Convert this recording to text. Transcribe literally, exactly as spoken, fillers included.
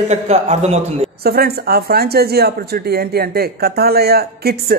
Cut గా అర్థమవుతుంది. So friends, ఆ ఫ్రాంచైజీ ఆపర్చునిటీ ఏంటి అంటే కథాలయ కిడ్స్.